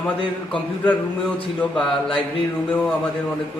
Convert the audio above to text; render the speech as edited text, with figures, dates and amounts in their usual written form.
আমাদের কম্পিউটার রুমেও ছিল বা লাইব্রেরি রুমেও আমাদের অনেকগুলো।